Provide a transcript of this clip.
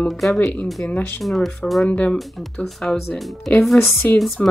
Mugabe in the national referendum in 2000. Ever since,